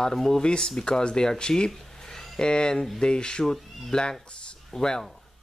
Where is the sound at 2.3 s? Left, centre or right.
Left.